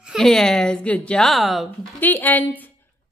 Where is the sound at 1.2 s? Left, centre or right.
Centre.